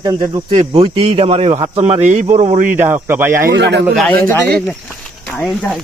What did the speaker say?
যে ঢুকছে বইতে ইটা মারে, হাত মারে, এই বড় বড় ইটা একটা ভাই। আইন আমার লোক, আইন আইন আইন।